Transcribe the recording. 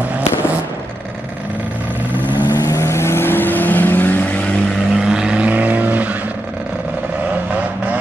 (no speech)